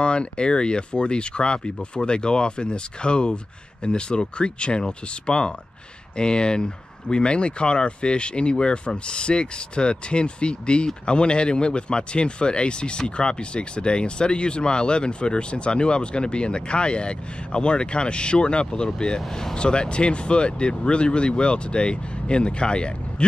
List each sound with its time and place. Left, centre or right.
0.0 s speech: left